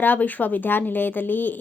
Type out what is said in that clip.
ವಿಶ್ವವಿದ್ಯಾನಿಲಯದಲ್ಲಿ.